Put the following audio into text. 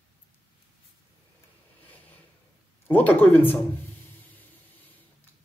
Вот такой Винсан.